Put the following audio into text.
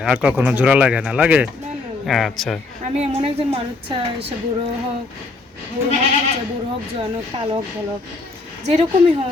আর কখনো জোড়া লাগে না? লাগে? না না না। আচ্ছা। আমি এমন একজন মানুষ চাই, সে বুড়ো হোক, বুড়ো মানুষ চাই, বুড়ো হোক, জোয়ান হোক, কালো হোক, ভালো হোক, যেরকমই হোক।